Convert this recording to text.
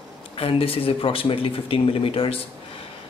And this is approximately 15 millimeters.